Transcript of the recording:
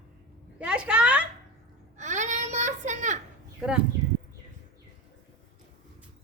యాష్కా. రా.